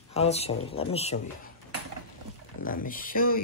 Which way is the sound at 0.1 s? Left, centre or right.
Centre.